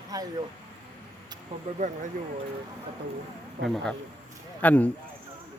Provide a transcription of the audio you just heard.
ให้อยู่ ผมไปเบิ่งแล้วอยู่ประตู แม่นบ่ครับ อัน